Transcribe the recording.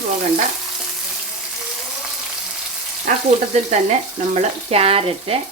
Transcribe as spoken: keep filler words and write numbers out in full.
പോകണ്ട. ആ കൂട്ടത്തിൽ തന്നെ നമ്മൾ ക്യാരറ്റ്.